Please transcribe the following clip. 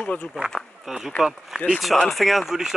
War super. War super. Nichts für Anfänger, würde ich sagen.